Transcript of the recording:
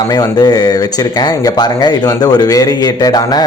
வந்து வச்சுருக்கேன். இங்கே பாருங்கள், இது வந்து ஒரு வேரிகேட்டடான